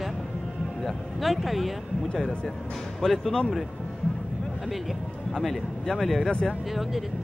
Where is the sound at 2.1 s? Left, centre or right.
Centre.